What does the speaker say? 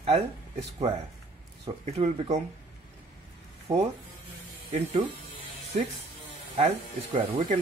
L square. So it will become 4 into 6 L square. We can